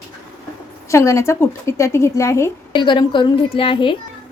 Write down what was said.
शेंगदाण्याचा कूट इत्यादी घेतले आहे. तेल गरम करून घेतले आहे.